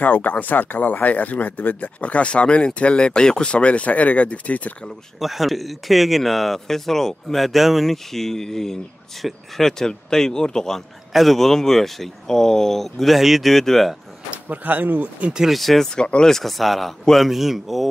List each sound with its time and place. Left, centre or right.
0.0 s speech: left
2.0 s speech: left
5.2 s speech: centre
14.5 s speech: right
15.5 s speech: centre
15.9 s speech: centre
16.3 s speech: centre